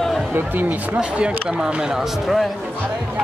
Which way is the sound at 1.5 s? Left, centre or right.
Centre.